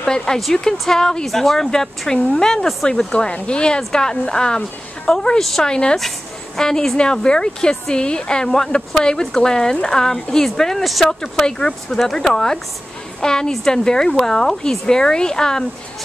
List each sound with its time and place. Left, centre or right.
0.0 s speech: centre
3.1 s speech: left
5.4 s speech: centre
5.7 s speech: centre
5.9 s speech: centre
11.1 s speech: centre